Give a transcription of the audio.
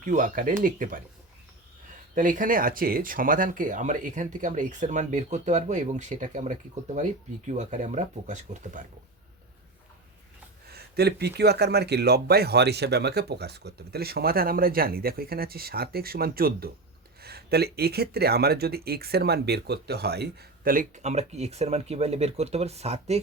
Q আকারে লিখতে পারি। তাহলে এখানে আছে সমাধানকে আমরা এখান থেকে আমরা এক্সের মান বের করতে পারবো এবং সেটাকে আমরা কি করতে পারি? পি কিউ আকারে আমরা প্রকাশ করতে পারবো। তাহলে পি কিউ আকার মানে কি? লব বাই হর হিসেবে আমাকে প্রকাশ করতে হবে। তাহলে সমাধান আমরা জানি, দেখো এখানে আছে 7 এক্স সমান 14। তাহলে এক্ষেত্রে আমরা যদি এক্সের মান বের করতে হয়, তাহলে আমরা কি এক্সের মান কীভাবে বের করতে পারি? 7 এক্স।